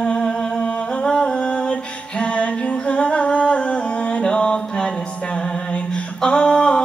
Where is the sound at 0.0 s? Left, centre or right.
Centre.